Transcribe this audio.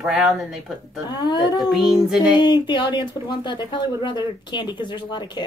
brown, and they put the beans in it. I don't think the audience would want that. They probably would rather candy because there's a lot of kids.